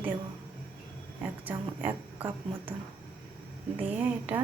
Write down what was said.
দেব 1 cup মতন দিয়ে এটা।